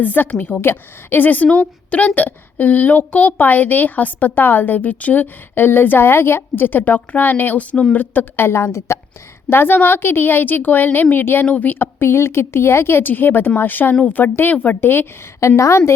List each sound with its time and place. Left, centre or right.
0.0 s a woman's voice: left
9.5 s a woman's voice: left
11.4 s a woman's voice: centre
11.7 s a woman's voice: left
14.8 s a woman's voice: left
15.4 s a woman's voice: left